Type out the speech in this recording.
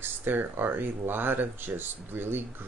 There are a lot of just really